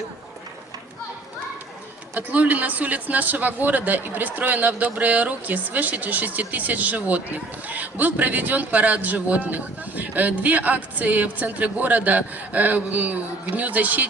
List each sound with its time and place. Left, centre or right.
2.1 s a man's voice: right